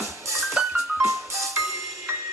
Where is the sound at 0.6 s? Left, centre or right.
Centre.